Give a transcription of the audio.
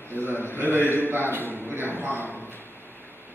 Bây giờ tới đây chúng ta cùng với nhà khoa học.